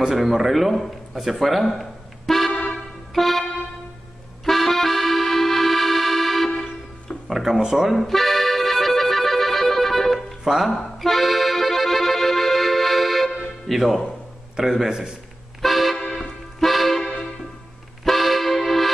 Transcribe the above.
El mismo arreglo hacia afuera. Marcamos sol, fa y do, tres veces.